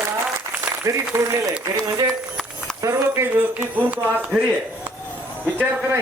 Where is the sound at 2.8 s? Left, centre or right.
Right.